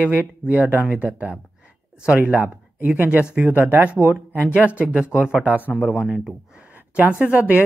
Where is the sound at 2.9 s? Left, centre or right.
Right.